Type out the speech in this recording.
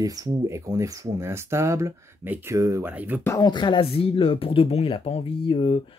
Est fou et qu'on est fou, on est instable, mais que voilà, il veut pas rentrer à l'asile pour de bon, il a pas envie.